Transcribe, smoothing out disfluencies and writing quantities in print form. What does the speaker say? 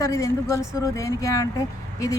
ఇది ఎందుకు కొలుస్తురు దేనికి అంటే ఇది.